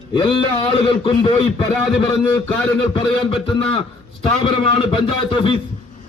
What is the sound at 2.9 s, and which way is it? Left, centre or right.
A man's voice, centre.